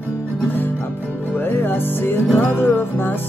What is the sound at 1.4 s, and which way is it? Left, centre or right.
Music, left.